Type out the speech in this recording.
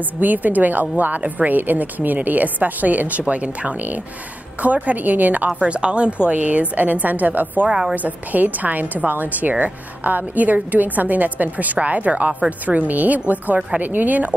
We've been doing a lot of great in the community, especially in Sheboygan County. Kohler Credit Union offers all employees an incentive of 4 hours of paid time to volunteer, either doing something that's been prescribed or offered through me with Kohler Credit Union,